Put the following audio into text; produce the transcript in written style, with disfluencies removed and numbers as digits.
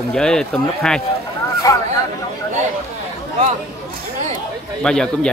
Cùng với Tum Núp 2. Bao giờ cũng vậy.